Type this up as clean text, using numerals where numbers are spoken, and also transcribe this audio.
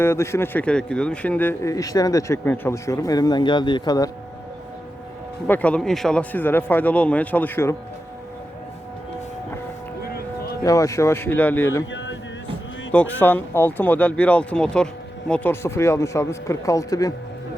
Dışını çekerek gidiyordum. Şimdi içlerini de çekmeye çalışıyorum. Elimden geldiği kadar. Bakalım, inşallah sizlere faydalı olmaya çalışıyorum. Yavaş yavaş ilerleyelim. 96 model 1.6 motor. Motor 0 yazmış abimiz. 46 bin.